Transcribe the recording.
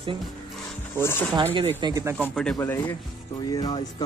और इसको पहन के देखते हैं कितना कंफर्टेबल है ये। तो ये रहा इसका।